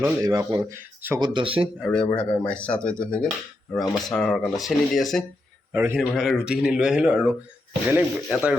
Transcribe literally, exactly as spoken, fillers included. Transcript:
হ'ল। এইবাৰ আকৌ চকুত ধৰছি আৰু এই বঢ়িয়াকৈ মাছ চাহটো এইটো হৈ গ'ল। আৰু আমাৰ চাহৰ কাৰণে চেনি দি আছে। আৰু এইখিনি বঢ়িয়াকৈ ৰুটিখিনি লৈ আহিলোঁ আৰু বেলেগ এটা।